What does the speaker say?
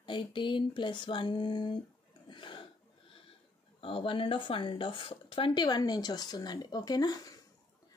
18 plus 1, 1.5, 1.5, 21 inch వస్తుందండి. ఓకేనా?